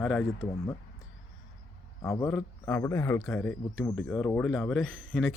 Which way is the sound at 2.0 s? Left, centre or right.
Centre.